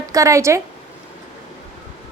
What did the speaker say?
करायचे.